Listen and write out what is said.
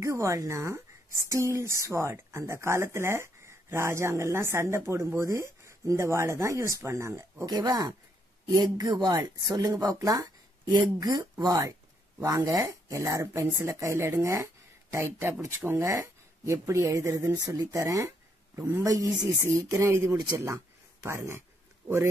எஃகு வாள்னா ஸ்டீல் ஸ்வாட். அந்த காலத்துல ராஜாங்கெல்லாம் சண்டை போடும்போது இந்த வாளை தான் யூஸ் பண்ணாங்க. ஓகேவா? எஃகு வாள் சொல்லுங்க பார்க்கலாம். எஃகு வாள். வாங்க எல்லாரும் பென்சிலை கையில எடுங்க, டைட்டா பிடிச்சுக்கோங்க. எப்படி எழுதுறதுன்னு சொல்லித்தரேன். ரொம்ப ஈஸி, சீக்கிரம் எழுதி முடிச்சிடலாம். பாருங்க, ஒரு